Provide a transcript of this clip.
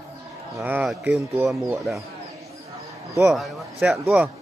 Ah, ke untua muak dah. Tua, sehat tua.